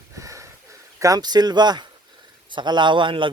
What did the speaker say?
Camp Silva sa Calauan, Laguna.